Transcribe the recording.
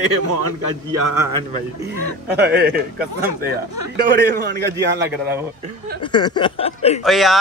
Doraemon का जियान भाई, कसम से यार डोरेमोन का जियान लग रहा था वो। ओ यार।